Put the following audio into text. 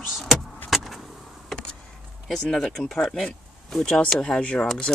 Here's another compartment, which also has your auxiliary.